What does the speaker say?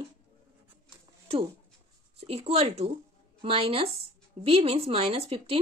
2 so equal to minus b means minus 15.